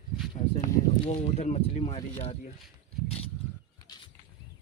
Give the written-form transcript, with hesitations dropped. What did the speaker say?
ऐसे नहीं, वो उधर मछली मारी जा रही है।